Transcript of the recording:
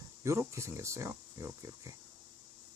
요렇게 생겼어요. 요렇게 요렇게.